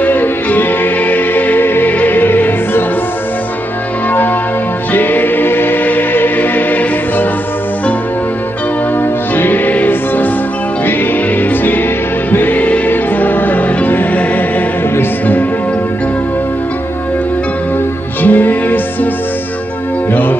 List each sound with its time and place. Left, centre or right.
0.0 s music: left
4.9 s music: left
9.3 s music: left
18.2 s music: left
20.1 s music: left